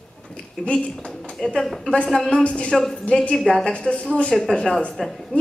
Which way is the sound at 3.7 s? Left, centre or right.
Left.